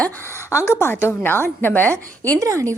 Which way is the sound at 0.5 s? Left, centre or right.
Left.